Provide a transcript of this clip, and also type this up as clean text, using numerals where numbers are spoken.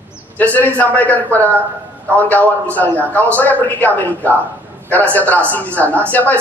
Saya sering sampaikan kepada kawan-kawan misalnya, kalau saya pergi ke Amerika, karena saya terasing di sana, siapa yang